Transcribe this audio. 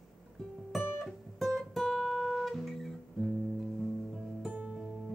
(no speech)